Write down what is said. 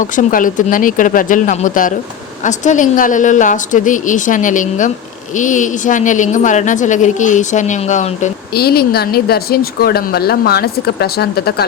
మోక్షం కలుగుతుందని ఇక్కడ ప్రజలు నమ్ముతారు. అష్టలింగాలలో లాస్ట్ది ఈశాన్యలింగం. ఈ ఈశాన్యలింగం అరుణాచలగిరికి ఈశాన్యంగా ఉంటుంది. ఈ లింగాన్ని దర్శించుకోవడం వల్ల మానసిక ప్రశాంతత.